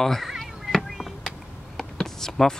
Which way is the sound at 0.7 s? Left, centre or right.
Centre.